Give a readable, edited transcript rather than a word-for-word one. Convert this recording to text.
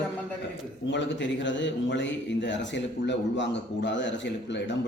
சம்பந்தம் இருக்குது. உங்களுக்கு தெரிகிறது, உங்களை இந்த அரசியலுக்குள்ள உள்வாங்கக்கூடாது, அரசியலுக்குள்ள இடம்.